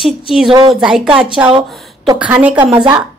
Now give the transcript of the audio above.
चीज़ हो, जायका अच्छा हो तो खाने का मज़ा।